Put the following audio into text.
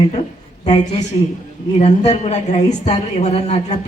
దయచేసి మీరందరూ కూడా గ్రహిస్తారు. ఎవరన్నా అట్లా.